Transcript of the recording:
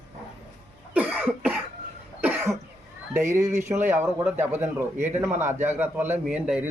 Dairy విషయంలో ఎవరు కూడా దెబ్బతినరు. ఏంటంటే మన అజాగ్రత్త వల్ల మెయిన్ డైరీ.